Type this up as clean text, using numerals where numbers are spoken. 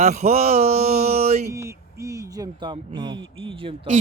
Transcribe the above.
Ahoj! I idziem tam, No. i idziem tam.